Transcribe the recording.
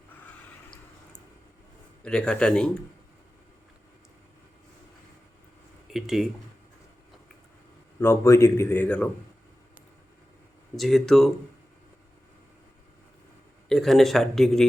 রেখাটা নিই, এটি 90 ডিগ্রি হয়ে গেল। যেহেতু এখানে 60 ডিগ্রি।